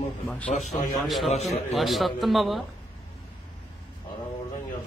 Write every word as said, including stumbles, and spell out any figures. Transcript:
Başlattım, başlattım, başlattım baba. Adam oradan geldi.